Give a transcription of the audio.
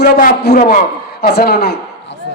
বুড়া বাপ, বুড়া বাপ আছে না নাই?